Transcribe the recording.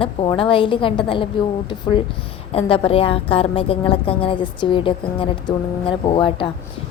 പോണ വഴിയിൽ കണ്ട നല്ല ബ്യൂട്ടിഫുൾ എന്താ പറയുക കാർമേഘങ്ങളൊക്കെ അങ്ങനെ ജസ്റ്റ് വീഡിയോ ഒക്കെ ഇങ്ങനെ എടുത്തുകൊണ്ട് ഇങ്ങനെ പോവാട്ടോ.